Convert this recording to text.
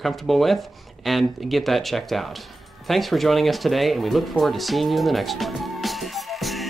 Comfortable with and get that checked out. Thanks for joining us today, and we look forward to seeing you in the next one.